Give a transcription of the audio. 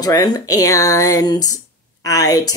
And I